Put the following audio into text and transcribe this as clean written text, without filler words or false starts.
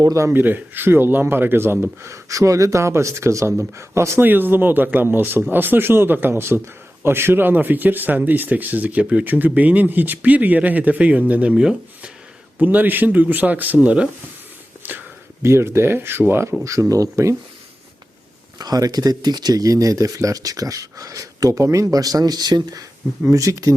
Oradan biri şu yoldan para kazandım. Şu halde daha basit kazandım. Aslında yazılıma odaklanmalısın. Aslında şuna odaklanmalısın. Aşırı ana fikir sende isteksizlik yapıyor. Çünkü beynin hiçbir yere hedefe yönlenemiyor. Bunlar işin duygusal kısımları. Bir de şu var. Şunu da unutmayın. Hareket ettikçe yeni hedefler çıkar. Dopamin başlangıç için müzik.